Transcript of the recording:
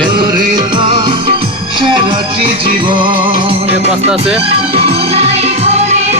Pasta আছে।